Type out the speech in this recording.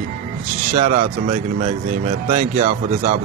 Shout out to Making the Magazine, man. Thank y'all for this opportunity.